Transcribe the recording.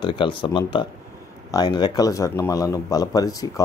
రాత్రికాల సమంతా ఆయన రెక్కల చాటున మనలను బలపరిచి.